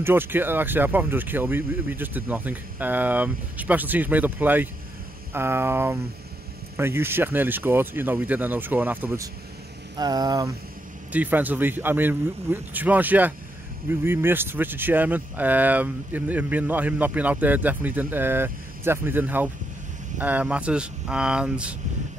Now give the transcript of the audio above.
George Kittle, actually, apart from George Kittle, we just did nothing. Special teams made a play. And Juszczyk nearly scored. You know, we did end up scoring afterwards. Defensively, I mean, to be honest, yeah, we missed Richard Sherman. Him not being out there definitely didn't help matters. And